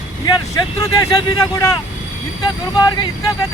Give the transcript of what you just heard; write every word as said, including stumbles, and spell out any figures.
ఇవాళ శత్రు దేశం మీద కూడా ఇంత దుర్మార్గ, ఇంత పెద్ద.